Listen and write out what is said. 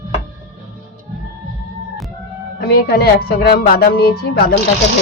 আমি এখানে 100 গ্রাম বাদাম নিয়েছি, বাদামটাকে।